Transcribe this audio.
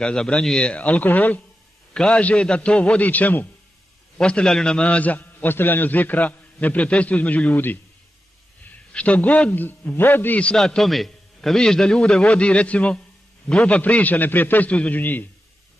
Zabranjuje alkohol, kaže da to vodi čemu? Ostavljanju namaza, ostavljanju zikra, neprijateljstvu između ljudi. Što god vodi sada tome, kad vidiš da ljude vodi, recimo, glupa priča, neprijateljstvo između njih.